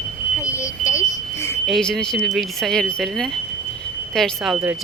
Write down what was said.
Hayır. Ecrin'i şimdi bilgisayar üzerine ders aldıracağım.